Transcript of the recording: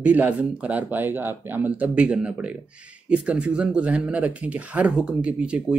भी लाजिम करार पाएगा, आप पे अमल तब भी करना पड़ेगा। इस कन्फ्यूज़न को जहन में ना रखें कि हर हुक्म के पीछे कोई।